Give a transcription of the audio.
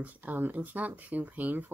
It's not too painful.